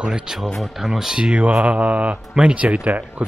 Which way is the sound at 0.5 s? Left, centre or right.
Centre.